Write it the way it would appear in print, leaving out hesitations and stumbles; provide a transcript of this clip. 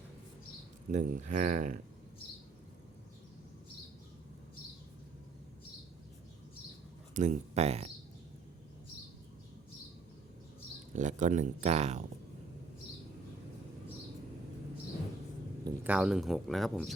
15 18 และก็ 19 19 16 นะครับผม